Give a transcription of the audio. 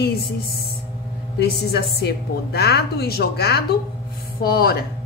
Precisa ser podado e jogado fora.